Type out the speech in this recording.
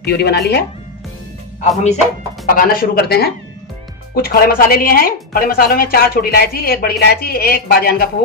Puree बना ली है। अब हम इसे पकाना शुरू करते हैं। कुछ खड़े मसाले लिए हैं। खड़े मसालों में 4 छोटी इलायची, 1 बड़ी इलायची, 1 बादियान का फूल।